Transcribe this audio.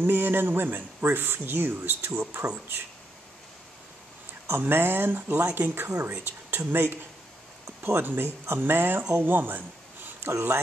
Men and women refuse to approach. A man lacking courage to make, pardon me, a man or woman lacking